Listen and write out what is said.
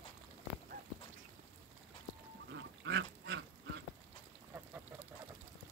(no speech)